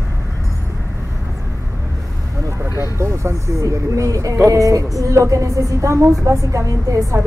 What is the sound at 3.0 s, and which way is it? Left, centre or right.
A woman's voice, right.